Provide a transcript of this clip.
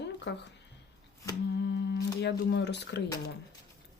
Я думаю, розкриємо.